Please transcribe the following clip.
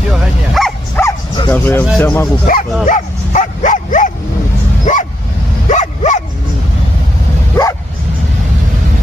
Скажу, я себя могу постоять.